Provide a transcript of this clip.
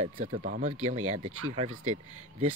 Of the Balm of Gilead that she harvested this.